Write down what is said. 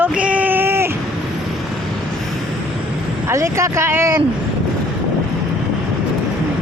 Okay. Alika, kain.